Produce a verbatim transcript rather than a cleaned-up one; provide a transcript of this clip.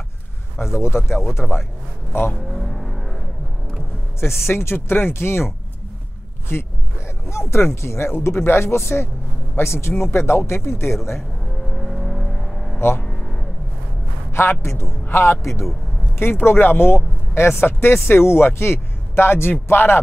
Mas da outra até a outra vai. Ó. Você sente o tranquinho, que não é um tranquinho, né? O dupla embreagem você vai sentindo no pedal o tempo inteiro, né? Ó. Rápido, rápido. Quem programou essa T C U aqui tá de parabéns.